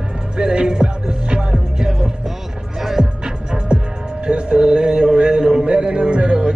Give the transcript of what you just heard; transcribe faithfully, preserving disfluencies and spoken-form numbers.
If it ain't about the squad, don't give a fuck. Pistol in your hand, I'm dead in the middle.